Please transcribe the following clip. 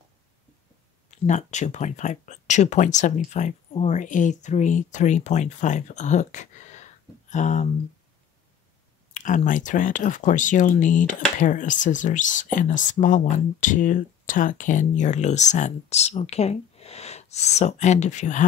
Not 2.5, but 2.75 or a 3.5 hook on my thread. Of course, you'll need a pair of scissors and a small one to tuck in your loose ends, okay? So, and if you have